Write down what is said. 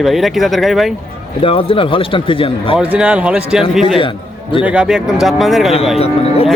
ভাই, এটা কি জাতের গাই ভাই? এটা অরিজিনাল হলস্টাইন ফ্রিজিয়ান ভাই। Original Holstein Friesian. দুটো গাবি একদম জাতমানের গাবি ভাই। জাতমানের।